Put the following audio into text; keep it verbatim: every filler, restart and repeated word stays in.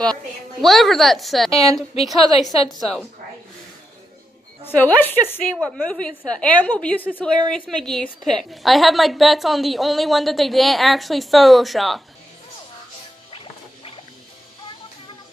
Whatever that said. And because I said so. So let's just see what movies the Animal Abuse is Hilarious McGee's picked. I have my bets on the only one that they didn't actually Photoshop.